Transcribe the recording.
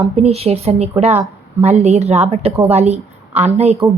Company shares అన్నీ కూడా మళ్ళీ రాబట్టుకోవాలి. అన్నయ్యకు.